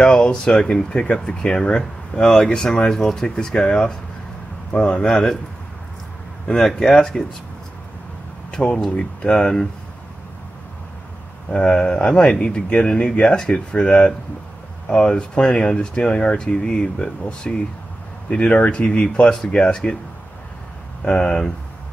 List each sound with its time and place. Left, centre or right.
0.0 s speech: centre
6.4 s speech: centre
8.5 s speech: left
11.5 s speech: centre
21.0 s speech: centre